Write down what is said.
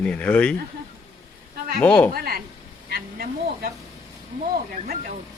นี่เฮ้ย โม ว่าล่ะอันนโมกับโมกับมันเอา